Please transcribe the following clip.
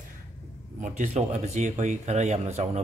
ꯃꯣꯔꯇꯤꯁ ꯂꯣꯛ ꯍꯥꯏꯕꯁꯤ ꯑꯩꯈꯣꯏ ꯈꯔ ꯌꯥꯝꯅ ꯆꯥꯎꯅ꯫